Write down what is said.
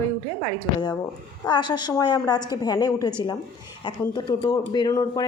উঠে বাড়ি চলে যাব। তো আসার সময় আমরা আজকে ভ্যানে উঠেছিলাম। এখন তো টোটো বেরোনোর পরে।